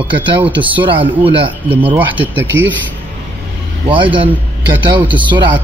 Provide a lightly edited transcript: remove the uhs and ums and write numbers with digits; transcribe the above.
Cutout السرعة الأولى لمروحة التكييف، وأيضا cutout السرعة.